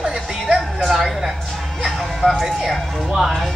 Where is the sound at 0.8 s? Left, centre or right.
Centre.